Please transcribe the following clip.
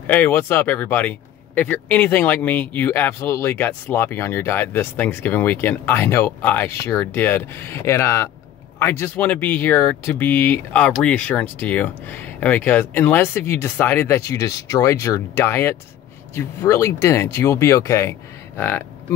Hey, what's up, everybody? If you're anything like me, you absolutely got sloppy on your diet this Thanksgiving weekend. I know I sure did. And I just want to be here to be a reassurance to you. Because unless if you decided that you destroyed your diet, you really didn't. You will be okay.